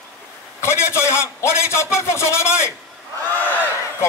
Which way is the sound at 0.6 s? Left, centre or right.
Left.